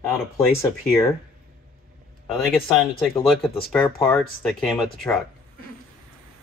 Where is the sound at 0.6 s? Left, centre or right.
Centre.